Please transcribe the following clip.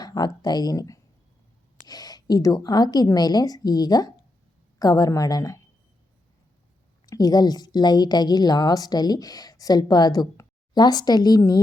ಹಾಕ್ತಾಯಿದ್ದೀನಿ. ಇದು ಹಾಕಿದ ಮೇಲೆ ಈಗ ಕವರ್ ಮಾಡೋಣ. ಈಗ ಲೈಟಾಗಿ ಲಾಸ್ಟಲ್ಲಿ ಸ್ವಲ್ಪ ಅದು ಲಾಸ್ಟಲ್ಲಿ ನೀರು.